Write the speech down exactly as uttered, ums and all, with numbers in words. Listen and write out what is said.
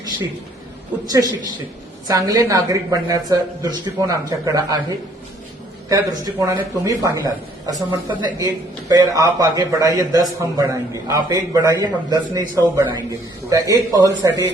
शिक्षित, उच्च शिक्षित, चांगले नागरिक बनण्याचा दृष्टिकोन आमच्याकडे आहे. त्या दृष्टिकोनाने तुम्ही पाहिलात, असं म्हणतात ना, एक पैर आप आगे बढ़ाइए, दस हम बढ़ाएंगे. आप एक बढ़ाइए, हम दस नहीं सौ बढ़ाएंगे. त्या एक पहलसाठी.